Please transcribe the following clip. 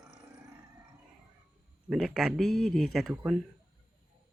บรรยากาศดีดีจ้ะทุกคน